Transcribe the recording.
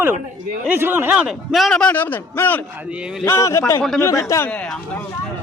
చెప్తాను.